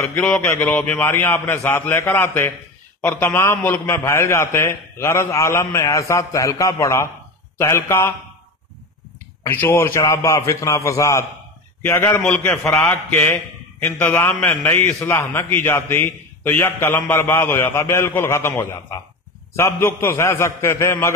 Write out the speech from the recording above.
गिरोह के गिरोह बीमारियां अपने साथ लेकर आते और तमाम मुल्क में फैल जाते। गरज आलम में ऐसा तहलका पड़ा, तहलका, शोर शराबा, फितना फसाद, कि अगर मुल्क फराक के इंतजाम में नई इसलाह न की जाती तो यक कलम बर्बाद हो जाता, बिल्कुल खत्म हो जाता। सब दुख तो सह सकते थे मगर।